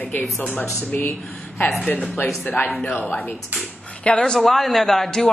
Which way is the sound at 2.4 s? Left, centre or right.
Left.